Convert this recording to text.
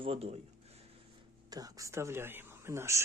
Водою. Так, вставляємо ми наш.